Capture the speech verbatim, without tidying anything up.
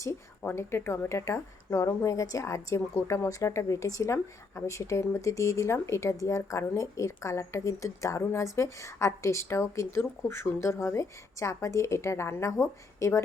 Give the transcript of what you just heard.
অনেকটা টমেটোটা নরম হয়ে গেছে, আর যে গোটা মশলাটা বেটেছিলাম আমি সেটা এর মধ্যে দিয়ে দিলাম। এটা দেওয়ার কারণে এর কালারটা কিন্তু দারুণ আসবে আর টেস্টটাও কিন্তু খুব সুন্দর হবে। চাপা দিয়ে এটা রান্না হোক। এবার।